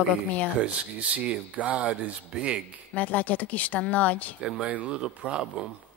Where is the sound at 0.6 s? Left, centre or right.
Right.